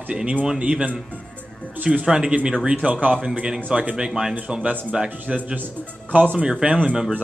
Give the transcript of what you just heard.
To anyone, even she was trying to get me to retail coffee in the beginning so I could make my initial investment back. She said, just call some of your family members.